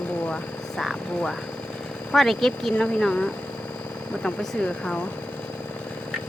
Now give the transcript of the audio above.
บัวสาบัว พอได้เก็บกินเนาะพี่น้องเนาะ บ่ต้องไปซื้อเขา